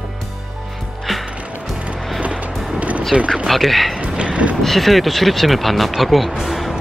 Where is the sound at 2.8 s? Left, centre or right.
Right.